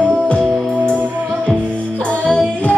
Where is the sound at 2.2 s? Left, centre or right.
Left.